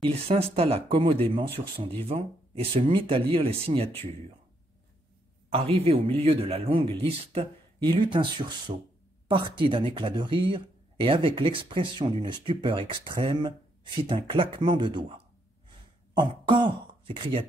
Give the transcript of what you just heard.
Il s'installa commodément sur son divan et se mit à lire les signatures. Arrivé au milieu de la longue liste, il eut un sursaut, partit d'un éclat de rire et, avec l'expression d'une stupeur extrême, fit un claquement de doigts. Encore? S'écria.